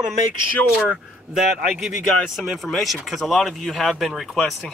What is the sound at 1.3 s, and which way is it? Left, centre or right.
Speech, centre.